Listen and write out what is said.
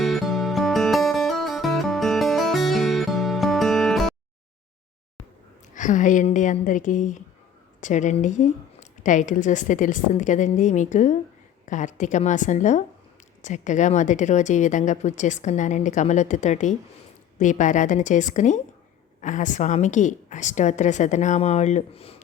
Hi అండి అందరికీ. చూడండి, టైటిల్ చూస్తే తెలుస్తుంది కదండి మీకు. కార్తీక మాసంలో చక్కగా మొదటి రోజు ఈ విధంగా పూజ చేసుకున్నానండి. కమలొత్తుతోటి దీపారాధన చేసుకుని ఆ స్వామికి అష్టోత్తర శతనామావళులు.